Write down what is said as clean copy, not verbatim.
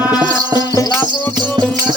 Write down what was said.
ఎలా పోతూ ఉన్నాడు.